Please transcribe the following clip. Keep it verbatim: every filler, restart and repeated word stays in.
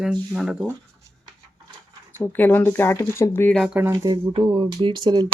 ಮಾಡೋದು. So ಕೆಲವೊಂದಕ್ಕೆ artificial bead ಹಾಕೋಣ ಅಂತ ಹೇಳ್ಬಿಟ್ಟು ಬೀಡ್ಸಲ್ಲಿ.